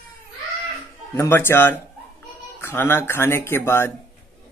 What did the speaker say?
Number 4, खाना खाने के बाद।